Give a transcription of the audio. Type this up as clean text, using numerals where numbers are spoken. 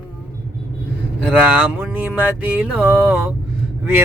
రాముని మదిలో.